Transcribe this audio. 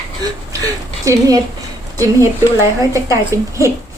กินเห็ด กินเห็ดดู๋หลาย เฮาจะกลายเป็นเห็ด